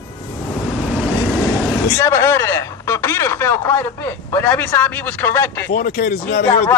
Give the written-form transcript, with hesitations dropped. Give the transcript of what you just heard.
You never heard of that. But Peter fell quite a bit. But every time he was corrected, fornicators, you not heard the